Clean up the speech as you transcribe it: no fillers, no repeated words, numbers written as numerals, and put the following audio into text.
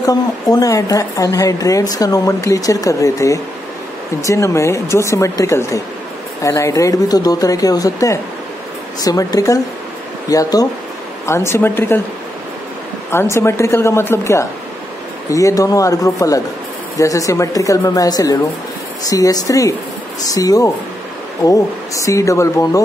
हम उन एनहाइड्राइड्स का नोमेनक्लेचर कर रहे थे जिनमें जो सिमेट्रिकल थे। एनहाइड्राइड भी तो दो तरह के हो सकते हैं, सिमेट्रिकल या तो अनसिमेट्रिकल। अनसिमेट्रिकल का मतलब क्या, ये दोनों आर ग्रुप अलग। जैसे सिमेट्रिकल में मैं ऐसे ले लूं CH3 CO O C double bond O।